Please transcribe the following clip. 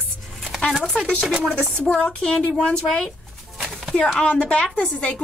And it looks like this should be one of the swirl candy ones, right? Here on the back, this is a